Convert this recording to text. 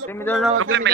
Give me the love, give me.